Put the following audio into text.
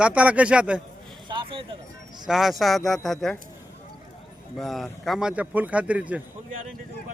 दाताला कशी हात आहे? सहा सहा दात हात आहे. बर, कामाच्या फुल खात्रीचे. फुल गॅरंटी.